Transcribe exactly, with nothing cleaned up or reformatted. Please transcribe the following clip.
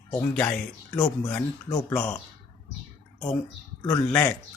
องค์ใหญ่รูปเหมือนรูปหล่อ องค์รุ่นแรก